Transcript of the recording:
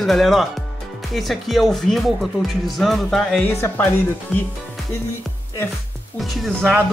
Galera, ó, esse aqui é o Vimble que eu estou utilizando, tá? É esse aparelho aqui. Ele é utilizado